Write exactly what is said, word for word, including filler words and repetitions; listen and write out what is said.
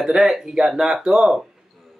After that, he got knocked off.